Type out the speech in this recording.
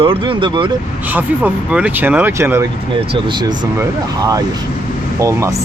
Gördüğünde böyle hafif hafif böyle kenara kenara gitmeye çalışıyorsun böyle. Hayır. Olmaz.